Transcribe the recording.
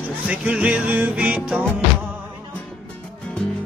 Je sais que Jésus vit en moi.